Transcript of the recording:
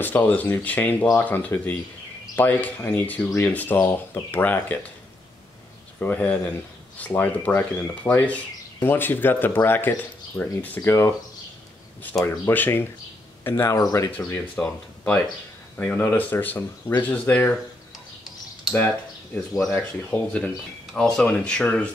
Install this new chain block onto the bike, I need to reinstall the bracket. So go ahead and slide the bracket into place. And once you've got the bracket where it needs to go, install your bushing, and now we're ready to reinstall them to the bike. Now you'll notice there's some ridges there. That is what actually holds it in. Also, and ensures